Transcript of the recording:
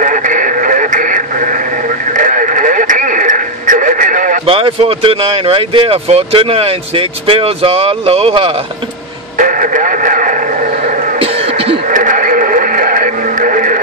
Low key, low key, and I low key to let you know. Bye, 429, right there, 429, 6 pills, aloha.